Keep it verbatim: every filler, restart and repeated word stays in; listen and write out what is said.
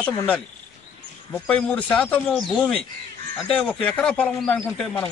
ఉండాలి. ముప్పై మూడు శాతము భూమి అంటే ఒక ఎకరా పొలం ఉందనుకుంటే మనం.